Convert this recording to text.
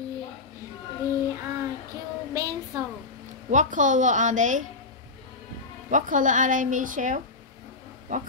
They are two pencils. What color are they? What color are they, Michelle? What